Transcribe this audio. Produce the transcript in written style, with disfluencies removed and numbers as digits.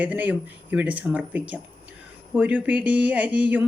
വേദനയും ഇവിടെ സമർപ്പിക്കാം. ഒരു പിടി അരിയും.